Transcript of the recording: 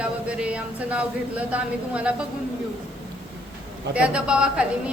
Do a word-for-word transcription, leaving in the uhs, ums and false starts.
वगैरे आमचं नाव घेतलं तर आम्ही तुम्हाला बघून घेऊ. त्या दबावाखाली मी.